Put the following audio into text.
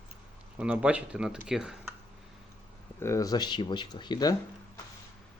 Вона, бачите, на таких защіпочках іде.